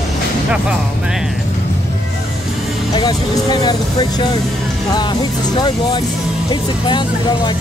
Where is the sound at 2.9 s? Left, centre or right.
Centre.